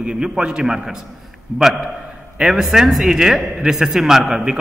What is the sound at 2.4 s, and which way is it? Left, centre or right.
A man's voice, centre.